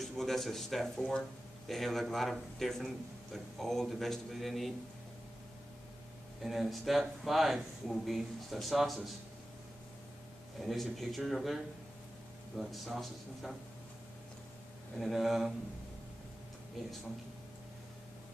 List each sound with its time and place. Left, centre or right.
0.0 s speech: centre
6.4 s speech: centre
10.6 s speech: centre
15.0 s speech: centre